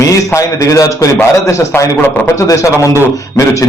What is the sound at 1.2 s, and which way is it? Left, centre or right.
A man's voice, left.